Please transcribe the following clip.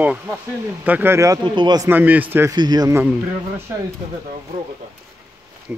Машины Токаря тут у вас на месте офигенно. Превращаются в робота.